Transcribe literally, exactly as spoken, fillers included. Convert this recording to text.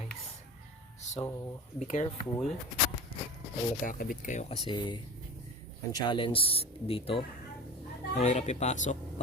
Guys. So, be careful pag nagkakabit kayo kasi ang challenge dito, ang hirap ipasok.